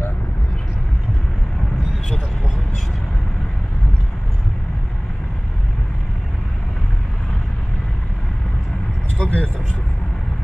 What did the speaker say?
Да. И не все так плохо, значит. А сколько их там штук?